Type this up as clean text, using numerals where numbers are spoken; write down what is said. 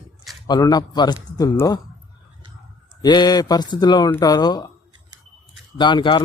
వాళ్ళు ఉన్న పరిస్థితుల్లో ఏ పరిస్థితుల్లో ఉంటారో దాని కారణం.